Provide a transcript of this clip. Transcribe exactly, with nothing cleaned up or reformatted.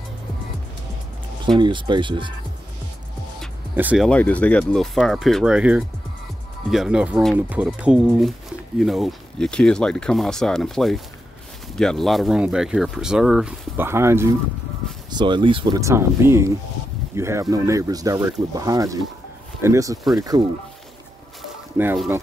Plenty of spacious. And see, I like this. They got the little fire pit right here. You got enough room to put a pool. You know, your kids like to come outside and play. You got a lot of room back here preserved behind you. So at least for the time being, you have no neighbors directly behind you. And this is pretty cool. Now we're gonna